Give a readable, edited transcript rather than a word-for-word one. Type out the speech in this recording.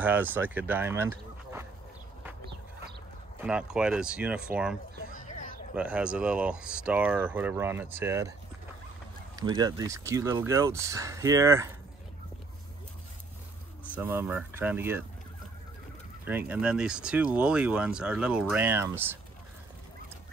Has like a diamond. Not quite as uniform, but has a little star or whatever on its head. We got these cute little goats here. Some of them are trying to get drink. And then these two woolly ones are little rams.